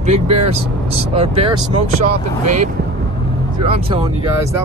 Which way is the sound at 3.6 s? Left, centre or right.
Centre.